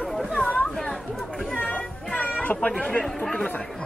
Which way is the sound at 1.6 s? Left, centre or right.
Left.